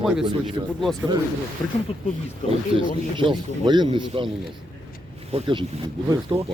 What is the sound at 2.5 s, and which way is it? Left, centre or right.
Speech, right.